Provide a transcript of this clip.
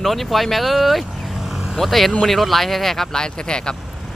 นนนี่พลอยแม่เอ้ย โหแต่เห็นมือนี้รถหลายแท้ๆครับหลายแท้ๆครับ